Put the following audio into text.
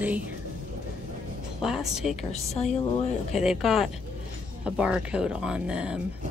Plastic or celluloid? Okay, they've got a barcode on them.